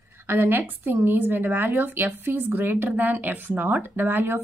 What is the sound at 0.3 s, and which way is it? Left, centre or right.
Speech, right.